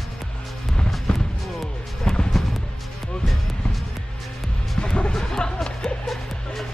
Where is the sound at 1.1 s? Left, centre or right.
Left.